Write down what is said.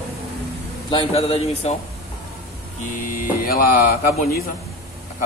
Da entrada da admissão, que ela carboniza.